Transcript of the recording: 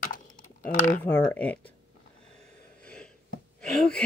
Over it. Okay.